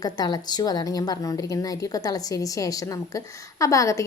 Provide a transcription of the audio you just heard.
ഒക്കെ തിളച്ചു, അതാണ് ഞാൻ പറഞ്ഞുകൊണ്ടിരിക്കുന്നത്. അരിയൊക്കെ തിളച്ചതിന് ശേഷം നമുക്ക് ആ ഭാഗത്തേക്ക്.